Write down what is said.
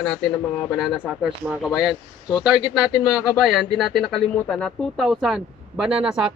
Natin ng mga banana suckers, mga kabayan. So target natin, mga kabayan, di natin nakalimutan na 2,000 banana suckers.